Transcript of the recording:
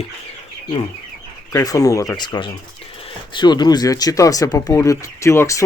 Ну, кайфанула, так скажем. Все, друзі, отчитався по поводу тилаксона.